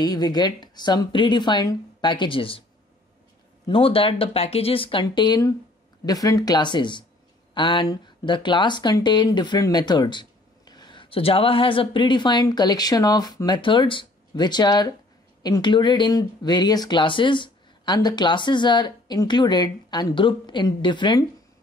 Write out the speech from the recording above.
We get some predefined packages. Know that the packages contain different classes and the class contain different methods. So Java has a predefined collection of methods which are included in various classes, and the classes are included and grouped in different